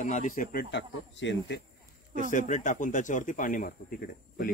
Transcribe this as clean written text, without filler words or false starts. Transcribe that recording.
त्यांना आधी सेपरेट टाकतो शेण, ते सेपरेट टाकून त्याच्यावरती पाणी मारतो तिकडे.